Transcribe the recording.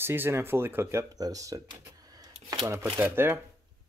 Seasoned and fully cooked. Yep, that is it. Just going to put that there.